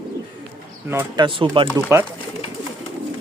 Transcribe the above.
নটটা super duper.